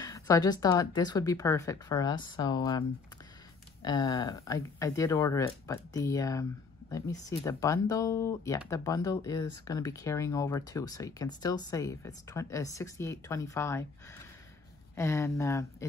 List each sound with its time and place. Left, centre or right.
0.0 s speech: centre
3.8 s speech: centre
7.4 s speech: centre
15.0 s speech: centre